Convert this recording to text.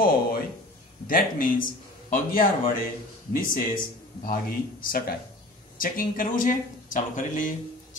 હોય, that means 11 વડે નિશેષ ભાગી શકાય. ચેકિંગ કરવું છે? ચાલો કરી લઈએ.